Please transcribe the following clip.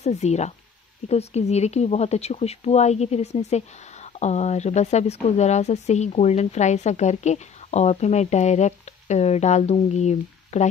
सा ज़ीरा, ठीक है, उसकी ज़ीरे की भी बहुत अच्छी खुशबू आएगी फिर इसमें से। और बस अब इसको ज़रा सा सही गोल्डन फ्राई सा करके और फिर मैं डायरेक्ट डाल दूँगी कढ़ाई।